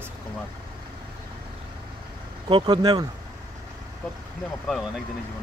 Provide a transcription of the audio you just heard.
Komada. Koliko dnevno? Pa nema pravila, negde neđemo.